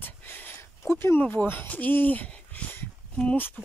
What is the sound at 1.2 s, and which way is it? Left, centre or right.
Speech, left.